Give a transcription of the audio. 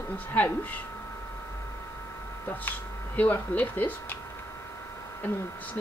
Ons huis. Dat heel erg licht is. En om